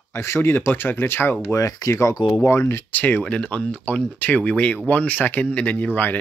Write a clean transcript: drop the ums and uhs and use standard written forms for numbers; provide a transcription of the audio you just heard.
I've showed you the Butcher glitch, how it works. You've got to go 1, 2, and then on 2, we wait 1 second and then you ride it.